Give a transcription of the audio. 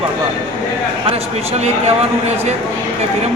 આભાર. અને સ્પેશિયલ એ કહેવાનું રહે છે કે વિરમ.